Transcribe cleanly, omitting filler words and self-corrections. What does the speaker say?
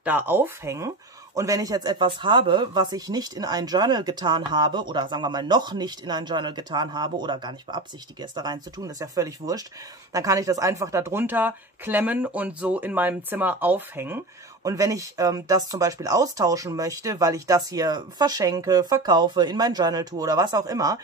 da aufhängen. Und wenn ich jetzt etwas habe, was ich nicht in ein Journal getan habe oder sagen wir mal noch nicht in ein Journal getan habe oder gar nicht beabsichtige, es da rein zu tun, ist ja völlig wurscht, dann kann ich das einfach da drunter klemmen und so in meinem Zimmer aufhängen. Und wenn ich das zum Beispiel austauschen möchte, weil ich das hier verschenke, verkaufe, in mein Journal tue oder was auch immer,